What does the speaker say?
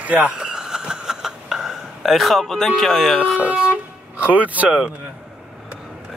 Ja. Hey Gap, wat denk jij, gast? Goed zo.